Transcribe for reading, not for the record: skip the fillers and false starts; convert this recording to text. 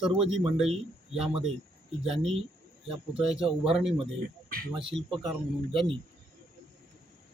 सर्व जी मंडळी यामध्ये की ज्यांनी या पुतळ्याच्या उभारणीमध्ये किंवा शिल्पकार म्हणून ज्यांनी.